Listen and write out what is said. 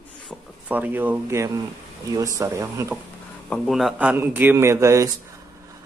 For your game user ya, untuk penggunaan game ya guys.